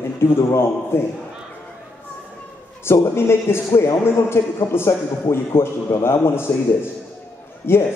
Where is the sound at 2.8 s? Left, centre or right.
Left.